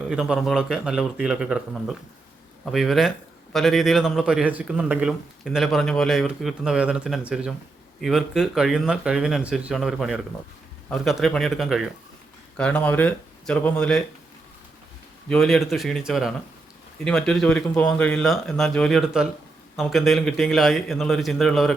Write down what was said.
വിധം പറമ്പുകളൊക്കെ നല്ല വൃത്തിയിലൊക്കെ കിടക്കുന്നുണ്ട്. അപ്പോൾ ഇവരെ പല രീതിയിൽ നമ്മൾ പരിഹസിക്കുന്നുണ്ടെങ്കിലും ഇന്നലെ പറഞ്ഞ പോലെ ഇവർക്ക് കിട്ടുന്ന വേതനത്തിനനുസരിച്ചും ഇവർക്ക് കഴിയുന്ന കഴിവിനനുസരിച്ചുമാണ് അവർ പണിയെടുക്കുന്നത്. അവർക്ക് അത്രേ പണിയെടുക്കാൻ കഴിയും. കാരണം അവർ ചെറുപ്പം മുതലേ ജോലിയെടുത്ത് ക്ഷീണിച്ചവരാണ്. ഇനി മറ്റൊരു ജോലിക്കും പോകാൻ കഴിയില്ല, എന്നാൽ ജോലിയെടുത്താൽ നമുക്കെന്തെങ്കിലും കിട്ടിയെങ്കിലായി എന്നുള്ളൊരു ചിന്തയുള്ളവരൊക്കെ.